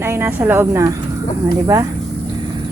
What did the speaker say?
Ay nasa loob na. Ah, di ba?